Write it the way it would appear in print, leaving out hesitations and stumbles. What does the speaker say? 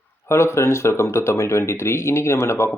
Hello friends, welcome to Tamil 23. இன்றைக்கி நம்ம என்ன பார்க்க